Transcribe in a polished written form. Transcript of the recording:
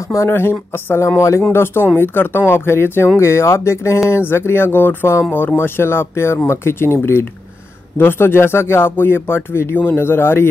रहीम। अस्सलाम वालेकुम दोस्तों, उम्मीद करता हूँ आप खैरियत से होंगे। आप देख रहे हैं ज़करिया गोट फार्म और माशाअल्लाह प्योर मक्खी चीनी ब्रीड। दोस्तों, जैसा कि आपको ये पट वीडियो में नज़र आ रही।